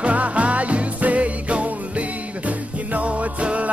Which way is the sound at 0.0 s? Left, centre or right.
Right.